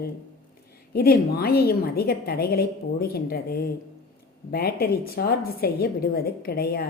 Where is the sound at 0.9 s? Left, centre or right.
Left.